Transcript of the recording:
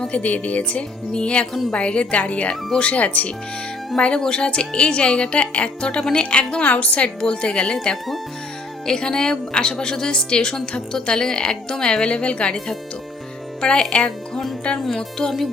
আমাকে দিয়ে দিয়েছে। নিয়ে এখন বাইরে দাঁড়িয়ে বসে আছি, বাইরে বসে আছি। এই জায়গাটা এতটা মানে একদম আউটসাইড বলতে গেলে। দেখো এখানে আশেপাশে যদি স্টেশন থাকতো তাহলে একদম অ্যাভেলেবেল গাড়ি থাকতো। প্রায় 1 ঘন্টার মতো আমি।